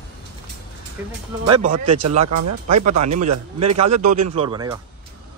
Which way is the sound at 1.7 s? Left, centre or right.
Right.